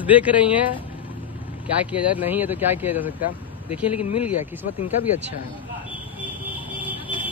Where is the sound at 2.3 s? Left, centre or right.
Centre.